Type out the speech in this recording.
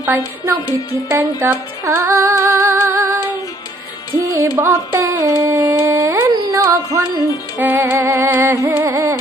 ไป น้องผิดที่แต่งกับชาย ที่บ่เป็นนอคนแท้